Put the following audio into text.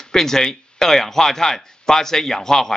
变成二氧化碳，发生氧化还。